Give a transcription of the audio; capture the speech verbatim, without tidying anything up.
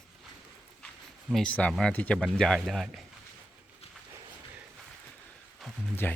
ไม่สามารถที่จะบรรยายได้ มันใหญ่